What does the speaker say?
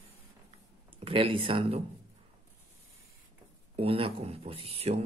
Realizando una composición.